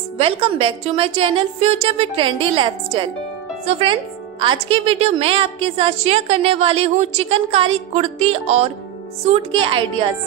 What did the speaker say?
Welcome back to my channel Future with Trendy Lifestyle. So friends, आज की video मैं आपके साथ शेयर करने वाली हूँ चिकनकारी कुर्ती और सूट के आइडियाज।